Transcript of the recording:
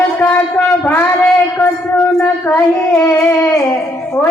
કાસો ભારે કશું ન કહીએ.